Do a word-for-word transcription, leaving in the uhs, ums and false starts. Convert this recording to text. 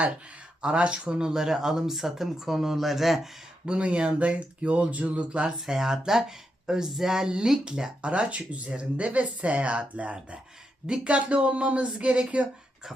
Araç konuları, alım satım konuları, bunun yanında yolculuklar, seyahatler, özellikle araç üzerinde ve seyahatlerde dikkatli olmamız gerekiyor.